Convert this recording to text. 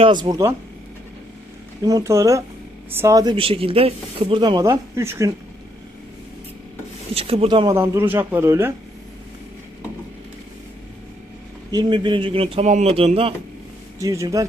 Buradan. Yumurtaları sade bir şekilde kıpırdamadan 3 gün hiç kıpırdamadan duracaklar öyle. 21. günü tamamladığında civcivler.